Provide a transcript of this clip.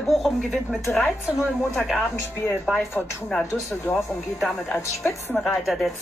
Bochum gewinnt mit 3:0 Montagabendspiel bei Fortuna Düsseldorf und geht damit als Spitzenreiter der